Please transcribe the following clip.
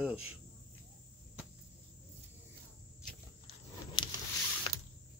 This.